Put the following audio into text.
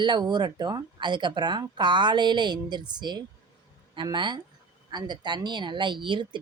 நல்லா ஊறட்டும். அதுக்கப்புறம் காலையில் எந்திரிச்சு நம்ம அந்த தண்ணியை நல்லா இருத்து.